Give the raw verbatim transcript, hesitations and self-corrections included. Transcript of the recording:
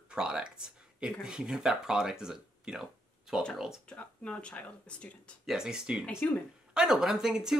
Product. If, Okay. Even if that product is a, you know, twelve-year-old. Not a child, a student. Yes, a student. A human. I know, but I'm thinking too,